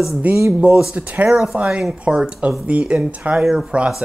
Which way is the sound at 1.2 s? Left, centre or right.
Centre.